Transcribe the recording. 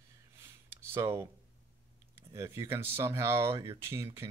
So if you can somehow, your team can